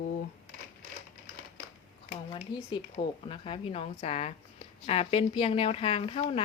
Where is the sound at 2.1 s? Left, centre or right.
Left.